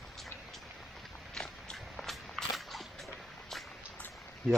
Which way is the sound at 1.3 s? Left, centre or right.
Centre.